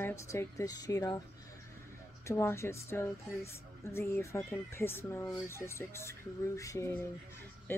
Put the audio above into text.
I have to take this sheet off to wash it still because the fucking piss smell is just excruciating.